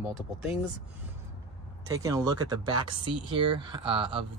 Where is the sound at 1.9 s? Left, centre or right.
Centre.